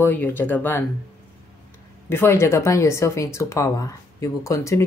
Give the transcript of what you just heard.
Your Jagaban. Before you Jagaban yourself into power, you will continue.